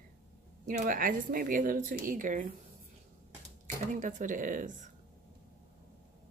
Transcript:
You know what? I just may be a little too eager. I think that's what it is.